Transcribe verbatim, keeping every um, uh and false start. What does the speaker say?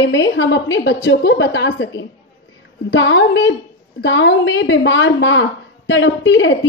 में हम अपने बच्चों को बता सकें। गांव में गांव में बीमार माँ तड़पती रहती।